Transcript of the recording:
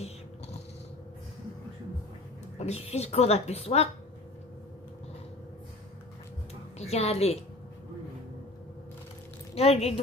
Les filles qu'on a besoin. Il y a les.